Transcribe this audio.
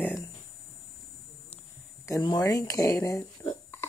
Good morning, Kaden.